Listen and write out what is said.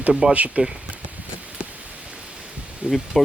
Бачити.